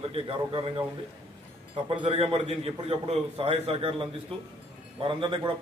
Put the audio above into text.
అందరికీ గర్వకారణంగా ఉంది. తప్పనిసరిగా మరి దీనికి ఎప్పటికప్పుడు సహాయ సహకారాలు అందిస్తూ వారందరినీ కూడా.